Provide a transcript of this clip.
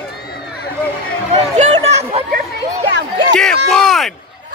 Do not put your face down. Get one!